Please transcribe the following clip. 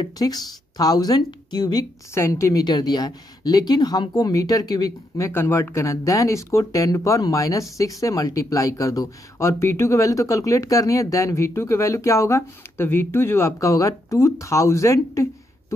6,000 cubic centimetre दिया है, लेकिन हमको मीटर क्यूबिक में कन्वर्ट करना है। Then इसको 10⁻⁶ से मल्टीप्लाई कर दो और P2 के वैल्यू तो कैलकुलेट करनी है। Then V2 के वैल्यू क्या होगा, तो V2 जो आपका होगा 2000।